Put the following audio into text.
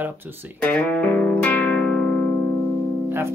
Up to C. F.